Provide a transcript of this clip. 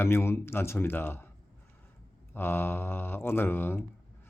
대한민국 난초입니다. 오늘은